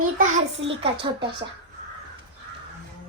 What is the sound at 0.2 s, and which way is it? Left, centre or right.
Speech, right.